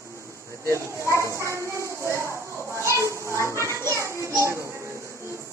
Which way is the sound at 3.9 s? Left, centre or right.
Right.